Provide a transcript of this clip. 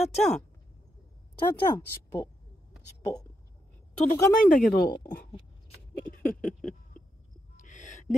ちゃん、ちゃーちゃん、尻尾、尻尾。届かないんだけど。